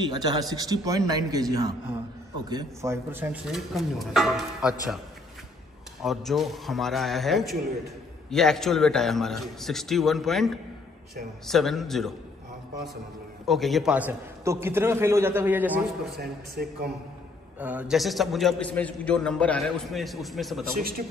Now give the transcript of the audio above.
अच्छा हाँ, 60.9 kg। हाँ हाँ, ओके। 5% से कम नहीं होना चाहिए। अच्छा, और जो हमारा आया है एक्चुअल वेट, ये एक्चुअल वेट आया हमारा 61.70। हाँ, पास है मतलब। ओके, ये पास है। तो कितने में फेल हो जाता है भैया? जैसे 5% से कम, जैसे सब मुझे अब इसमें जो नंबर आ रहा है उसमें से बताओ।